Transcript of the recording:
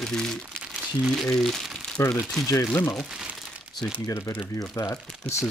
The TA or the TJ Limo, so you can get a better view of that. But this